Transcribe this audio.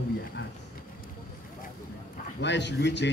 We are us. Why should we change?